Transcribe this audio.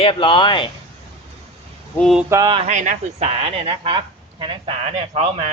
รียบร้อย ครูก็ให้นักศึกษาเนี่ยนะครับให้นักศึกษาเนี่ยเขามา